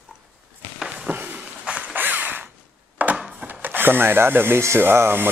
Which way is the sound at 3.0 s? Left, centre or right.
Right.